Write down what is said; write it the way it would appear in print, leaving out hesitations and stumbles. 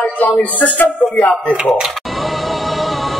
इस्लामी system को भी आप देखो।